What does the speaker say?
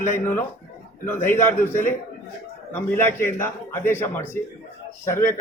ಇಲ್ಲ, ಇನ್ನೊಂದು 5-6 ದಿವಸದಲ್ಲಿ ನಮ್ಮ ಇಲಾಖೆಯಿಂದ ಆದೇಶ ಮಾಡಿಸಿ ಸರ್ವೆ.